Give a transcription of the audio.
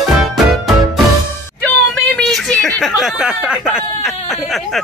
Don't make me change my mind.